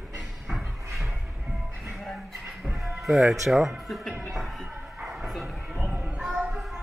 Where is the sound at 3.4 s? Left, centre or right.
Centre.